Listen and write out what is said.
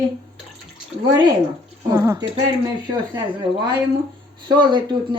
Варила. О, тепер ми все зливаємо. Соли тут не.